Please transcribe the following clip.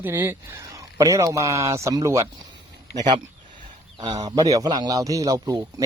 ทีนี้ วันนี้เรามาสำรวจ นะครับ มะเดื่อฝรั่งเราที่เราปลูกใน